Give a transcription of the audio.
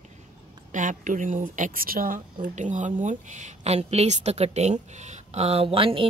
Tap to remove extra rooting hormone and place the cutting 1 inch.